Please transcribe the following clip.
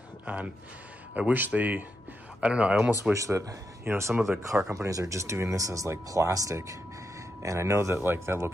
And I wish they, I don't know, I almost wish that, you know, some of the car companies are just doing this as like plastic. And I know that like that looks